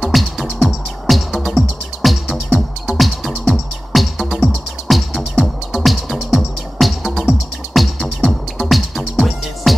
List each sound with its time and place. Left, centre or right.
0.0 s music: centre